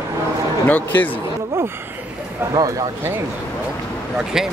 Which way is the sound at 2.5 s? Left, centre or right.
Right.